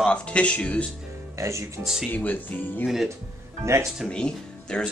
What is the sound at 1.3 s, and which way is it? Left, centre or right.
Speech, right.